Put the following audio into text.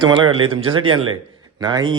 तुम्हाला काढले, तुमच्यासाठी आणलंय. नाही.